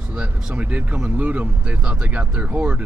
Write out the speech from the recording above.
So that if somebody did come and loot them, they thought they got their hoard.